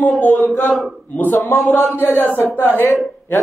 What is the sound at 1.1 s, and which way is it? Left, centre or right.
Speech, left.